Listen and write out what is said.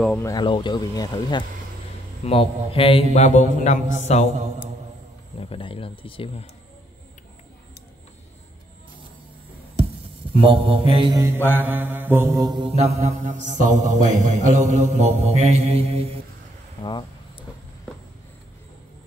Alo cho quý vị nghe thử ha. 1 2 3 4 5 6. Này phải đẩy lên tí xíu ha. 1 2 3 4 5 6 7. Alo 1 2. Đó.